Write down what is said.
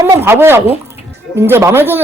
한번 봐보자고. 민재 맘에 드는.